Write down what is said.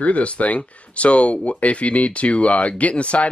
Through this thing, so if you need to get inside